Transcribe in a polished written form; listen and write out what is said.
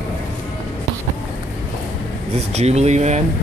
Is this Jubilee, man?